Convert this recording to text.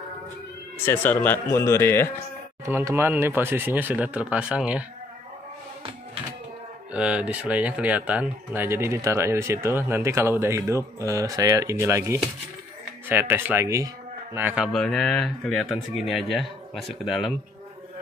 Sensor mundur ya. Teman-teman, ini posisinya sudah terpasang ya. Displaynya kelihatan. Nah, jadi ditaruhnya di situ. Nanti kalau udah hidup, saya ini lagi, saya tes lagi. Nah, kabelnya kelihatan segini aja, masuk ke dalam.